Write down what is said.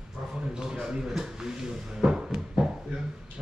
Bro, fucking got me like regional time. Yeah.